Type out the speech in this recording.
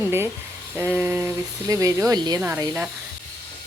ഉണ്ട്. വിസിൽ വരുമോ ഇല്ലയെന്ന് അറിയില്ല.